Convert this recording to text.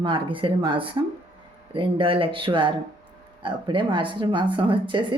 మార్గశిర మాసం రెండో లక్షవారం. అప్పుడే మార్గశిర మాసం వచ్చేసి.